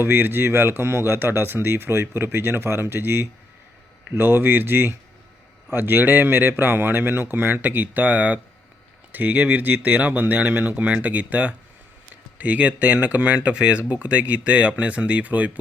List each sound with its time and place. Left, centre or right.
0.0 s speech: right